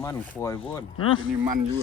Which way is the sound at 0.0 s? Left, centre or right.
Centre.